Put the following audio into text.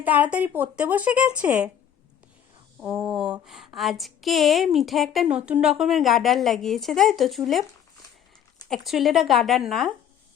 তাড়াতাড়ি পড়তে বসে গেছে। ও, আজকে মিঠা একটা নতুন রকমের গার্ডার লাগিয়েছে, তাই তো চুলে? অ্যাকচুয়ালি এটা গার্ডার না।